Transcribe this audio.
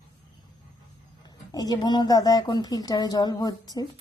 এই যে বুনো দাদা এখন ফিল্টারে জল ভরছে।